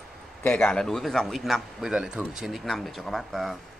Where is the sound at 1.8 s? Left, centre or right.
Centre.